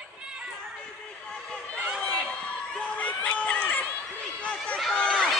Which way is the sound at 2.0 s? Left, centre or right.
Centre.